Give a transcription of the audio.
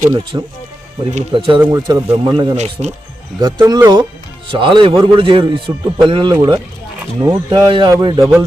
వచ్చినాం. మరి ఇప్పుడు ప్రచారం కూడా చాలా బ్రహ్మాండంగా నడుస్తుంది. గతంలో చాలా ఎవరు కూడా చేయరు. ఈ చుట్టూ పల్లెలలో కూడా 150 డబల్.